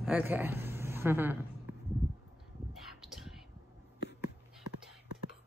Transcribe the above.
Okay. Nap time. Nap time.